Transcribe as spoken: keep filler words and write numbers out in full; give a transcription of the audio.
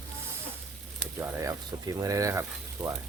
สุดยอดเลยครับสุดฝีมือเลยนะครับตัว